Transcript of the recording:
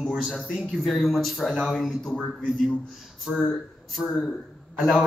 Borza, thank you very much for allowing me to work with you, for allowing